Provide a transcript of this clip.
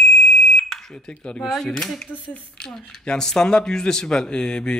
Şöyle tekrar Bayağı göstereyim. Yüksekte ses var. Yani standart 100 desibel bir